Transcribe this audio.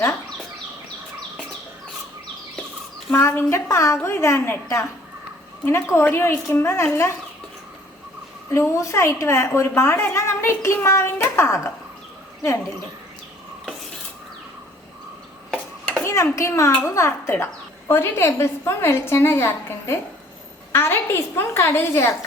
മാവിന്റെ പാകം ഇതാണ് കേട്ടോ. ഇങ്ങനെ കോരി ഒഴിക്കുമ്പോൾ നല്ല ലൂസായിട്ട്, ഒരുപാടല്ല, നമ്മുടെ ഇഡ്ഡലി മാവിന്റെ പാകം ഇത് കണ്ടില്ലേ. ഇനി നമുക്ക് ഈ മാവ് വറുത്തിടാം. 1 ടേബിൾ സ്പൂൺ വെളിച്ചെണ്ണ ചേർക്കുന്നുണ്ട്. 1/2 ടീസ്പൂൺ കടുക് ചേർക്കാം.